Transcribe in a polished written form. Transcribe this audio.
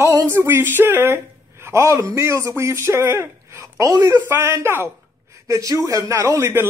Homes that we've shared, all the meals that we've shared, only to find out that you have not only been